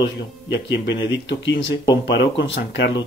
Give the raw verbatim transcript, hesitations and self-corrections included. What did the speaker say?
Y a quien Benedicto quince comparó con San Carlos.